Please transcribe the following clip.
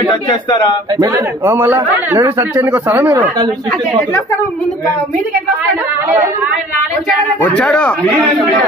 Touch చేస్తారా? మళ్ళా ladies touch చేయడానికి వస్తారా మీరు? వచ్చాడు.